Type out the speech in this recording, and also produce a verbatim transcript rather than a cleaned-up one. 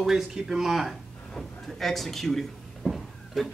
Always keep in mind to execute it with